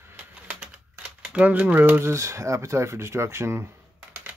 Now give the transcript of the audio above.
Guns N' Roses, Appetite for Destruction.